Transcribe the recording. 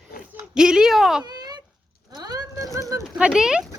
Geliyor. Hadi.